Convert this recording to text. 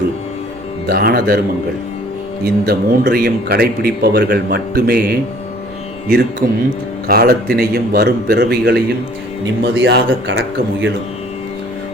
தான தர்மங்கள். இந்த மூன்றையும் கடைபிடிப்பவர்கள் மட்டுமே இருக்கும் காலத்தினையும் வரும் பிறவிகளையும் நிம்மதியாக கடக்க முயலும்.